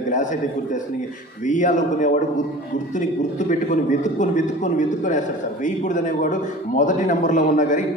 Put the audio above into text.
Glass అయితే గుర్తు వేస్తుంది. వెయ్యాలనుకునేవాడు గుర్తుని గుర్తు పెట్టుకొని వెతుక్కొని వెతుక్కొని వెతుక్కొని వేస్తాడు సార్. వేయకూడదు అనేవాడు మొదటి నెంబర్లో ఉన్నా కానీ.